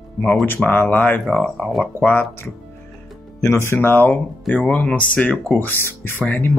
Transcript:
Uma última live, a aula 4, e no final eu anunciei o curso. E foi animal.